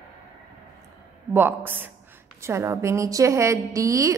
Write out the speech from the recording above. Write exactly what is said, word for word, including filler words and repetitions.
Box. चलो अभी नीचे है डी।